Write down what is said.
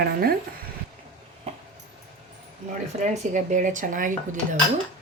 ನೋಡಿ ಫ್ರೆಂಡ್ಸ್, ಈಗ ಬೇಳೆ ಚೆನ್ನಾಗಿ ಕುದಿದವು.